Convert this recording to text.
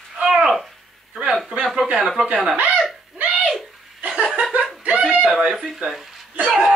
Ah! Kom igen, kom igen, plocka henne, plocka henne. Men nej! Jag fick dig, va? Jag fick dig. Ja!